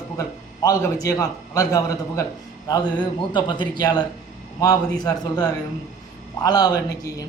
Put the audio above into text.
புகழ், வாழ்க விஜயகாந்த், வளர்க அவரது புகழ். அதாவது மூத்த பத்திரிகையாளர் உமாபதி சார் சொல்கிறாரு, பாலாவை இன்னைக்கு.